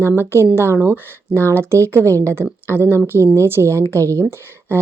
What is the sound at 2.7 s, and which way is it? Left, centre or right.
Speech, left.